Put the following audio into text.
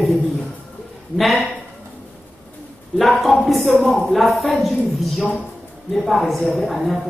Venir. Mais l'accomplissement, la fin d'une vision n'est pas réservée à n'importe.